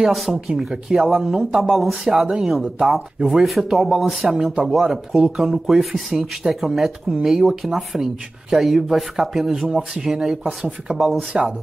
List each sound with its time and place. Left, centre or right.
0.0 s speech: centre
11.3 s speech: centre